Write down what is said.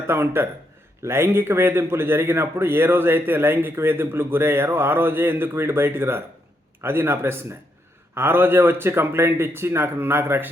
ఉంటారు. లైంగిక వేధింపులు జరిగినప్పుడు ఏ రోజైతే లైంగిక వేధింపులకు గురయ్యారో ఆ రోజే ఎందుకు వీళ్ళు బయటికి రారు? అది నా ప్రశ్న. ఆ రోజే వచ్చి కంప్లైంట్ ఇచ్చి నాకు రక్షణ.